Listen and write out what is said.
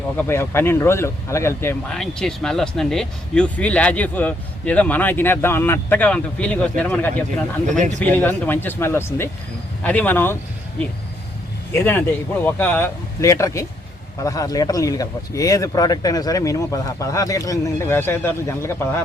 ఒక 12 రోజులు అలాగ వెళ్తే మంచి స్మెల్ వస్తుందండి. You feel as if ఏదో మనం తినేద్దాం అన్నట్టుగా అంత ఫీలింగ్ వస్తుంది. నిర్మల్ గారు చెప్తున్నాను, అంత మంచి ఫీలింగ్, అంత మంచి స్మెల్ వస్తుంది. అది మనం ఏదైనా అంటే ఇప్పుడు ఒక లీటర్కి 16 లీటర్లు నీళ్ళు కలపచ్చు. ఏది ప్రోడక్ట్ అయినా సరే మినిమం 16 లీటర్లు. ఎందుకంటే వ్యవసాయదారులు జనరల్గా 16.